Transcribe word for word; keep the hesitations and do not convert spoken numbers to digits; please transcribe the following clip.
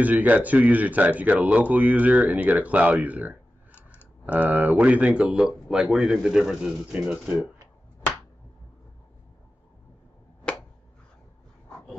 You got two user types. You got a local user and you got a cloud user. Uh, what do you think? The like, what do you think the difference is between those two?